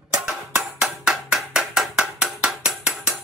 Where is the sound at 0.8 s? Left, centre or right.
Centre.